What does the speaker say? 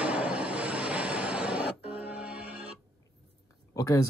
Ok.